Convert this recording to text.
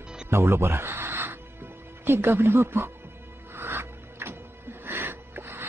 நான் உள்ள போறேன். நீ கவனமா போ.